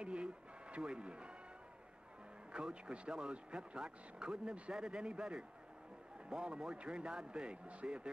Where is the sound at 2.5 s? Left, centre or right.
Right.